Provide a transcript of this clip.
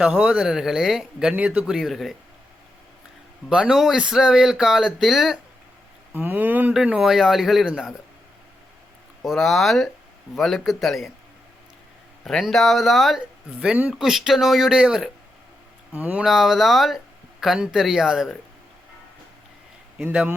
சகோதரர்களே, கண்ணியத்துக்குரியவர்களே, பனு இஸ்ரவேல் காலத்தில் 3 நோயாளிகள் இருந்தாங்க. ஒரு ஆள் வழுக்கு தலையன், ரெண்டாவது ஆள் வெண்குஷ்ட நோயுடையவர், மூணாவது ஆள் கண் தெரியாதவர். இந்த